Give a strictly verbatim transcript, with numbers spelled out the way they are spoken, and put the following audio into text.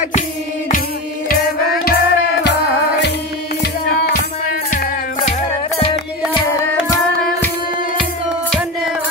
की।